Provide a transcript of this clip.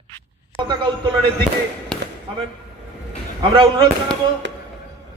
পতাকা উত্তোলনের দিকে আমরা অনুরোধ জানাবো।